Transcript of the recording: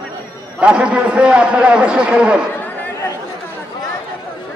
বাসি দিয়েছে, আপনারা অবশ্যই খেলবেন।